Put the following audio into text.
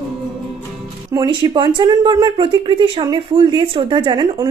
মনীষী পঞ্চানন বর্মার প্রতিকৃতির সামনে ফুল দিয়ে শ্রদ্ধা জানান।